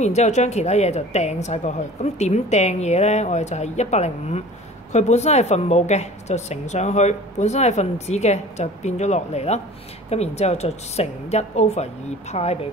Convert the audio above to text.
然之後將其他嘢就掟晒過去。咁點掟嘢咧？我哋就係105，佢本身係分母嘅就乘上去，本身係分子嘅就變咗落嚟啦。咁然之後就乘1 over 2 pi 俾。